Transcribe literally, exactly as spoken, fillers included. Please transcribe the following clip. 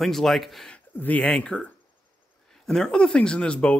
Things like the anchor. And there are other things in this boat.